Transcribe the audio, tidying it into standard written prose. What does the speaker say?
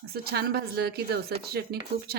असं छान भाजलं की जवसाची चटणी खूप छान.